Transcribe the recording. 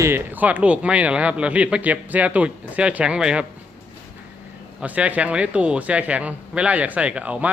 คลอดลูกไม่นั่นแหละครับเรารีดมาเก็บแช่ตู้แช่แข็งไว้ครับ เอาแช่แข็งไว้ในตู้แช่แข็งเวลาอยากใส่ก็เอามา